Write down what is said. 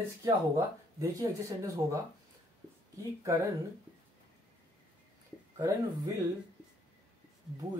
क्या होगा? देखिए, एग्जैक्ट सेंटेंस होगा कि Karan will